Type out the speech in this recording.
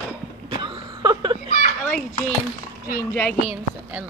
I like jeans, jean jeggings, and